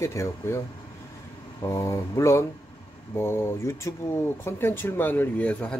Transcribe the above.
되었고요. 물론 뭐 유튜브 컨텐츠만을 위해서 한